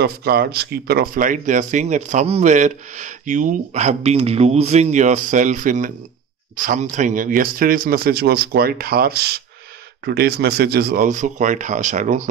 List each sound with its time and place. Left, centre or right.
0.0 s speech: right